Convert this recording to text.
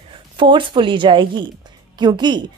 Forcefully जाएगी, क्योंकि।